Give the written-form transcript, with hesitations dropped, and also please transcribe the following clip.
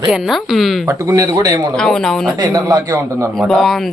అన్న. పట్టుకునేది కూడా ఏముండదు. అంటే ఇంటర్ లాకే ఉంటుంది అనమాట. బాగుంది.